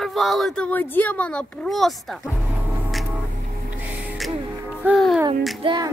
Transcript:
Порвал этого демона просто. Да.